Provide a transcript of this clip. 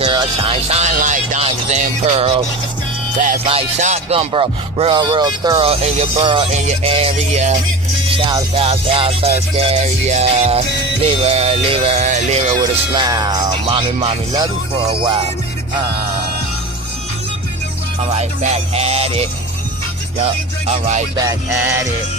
Girl, shine, shine like diamonds and pearls. That's like shotgun, bro. Real, real thorough in your borough, in your area. South, south, south, south, area. Leave her, leave her, leave her with a smile. Mommy, mommy, love you for a while. I'm right back at it. Yup, I'm right back at it.